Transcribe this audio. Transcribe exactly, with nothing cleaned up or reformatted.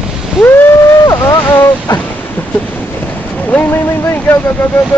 Woo! Uh-oh. Lean, lean, lean, lean. Go, go, go, go, go.